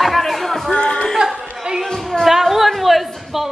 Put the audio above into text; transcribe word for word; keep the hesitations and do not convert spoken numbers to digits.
I got a unibrow. That one was.